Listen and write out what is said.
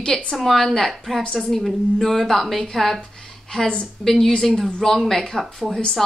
You get someone that perhaps doesn't even know about makeup, has been using the wrong makeup for herself.